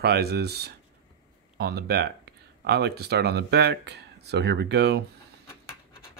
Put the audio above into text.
Prizes on the back. I like to start on the back, so here we go.